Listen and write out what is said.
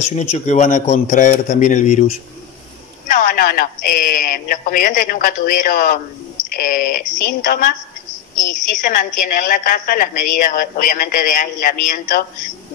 Es un hecho que van a contraer también el virus. No, no, no. Los convivientes nunca tuvieron síntomas y sí se mantienen en la casa las medidas, obviamente, de aislamiento.